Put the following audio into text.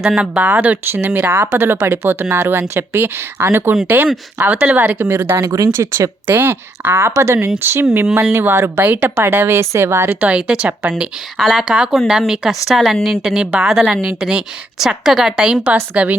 ఏదన్నా బాధ వచ్చింది, మీరు ఆపదలో పడిపోతున్నారు అని చెప్పి అనుకుంటే అవతలి వారికి మీరు దాని గురించి చెప్తే ఆపద నుంచి మిమ్మల్ని వారు బయట పడవేసే వారితో అయితే చెప్పండి. అలా కాకుండా మీ కష్టాలన్నింటినీ, బాధలన్నింటినీ చక్కగా టైంపాస్గా విని.